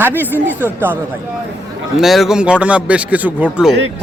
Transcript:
ভাবি চিন্তি চলতে হবে ভাই। না, এরকম ঘটনা বেশ কিছু ঘটলো।